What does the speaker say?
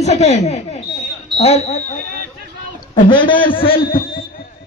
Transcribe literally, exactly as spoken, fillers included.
Second और raider self.